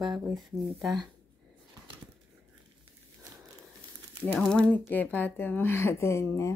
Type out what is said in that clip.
하고 있습니다. 네, 어머니께 받음으로 되어 있네요.